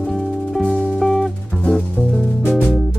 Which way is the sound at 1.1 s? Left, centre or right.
Centre.